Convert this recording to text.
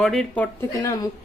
জ্বরের পর থেকে না মুখ।